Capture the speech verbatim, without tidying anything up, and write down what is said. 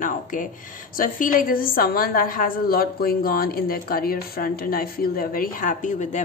Now, okay, so I feel like this is someone that has a lot going on in their career front, and I feel they're very happy with their